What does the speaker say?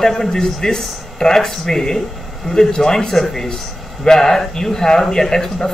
What happens is this tracks way to the joint surface where you have the attachment of